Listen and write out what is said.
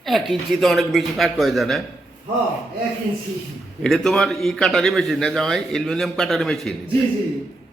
1 ইঞ্চি তো অনেক বেশি ফাঁক হয়ে যায় না? হ্যাঁ, 1 ইঞ্চি। এটা তোমার ই কাটারি মেশিন না জামাই? Aluminium কাটারি machine? জি জি।